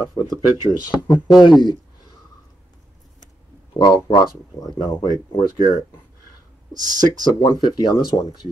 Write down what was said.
With the pictures. Well, Ross, like, no, wait, where's Garrett? 6 of 150 on this one, excuse.